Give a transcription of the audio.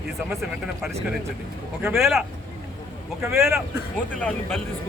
ఈ సమస్య వెంటనే పరిష్కరించండి. ఒకవేళ మోతీలాల్ని బలి తీసుకు.